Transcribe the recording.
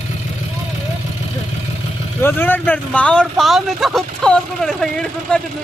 ఇగో చూడండి ఫ్రెండ్స్, మావాడు పాము తోసుకుంటాడు. ఈడు కురుకొచ్చింది.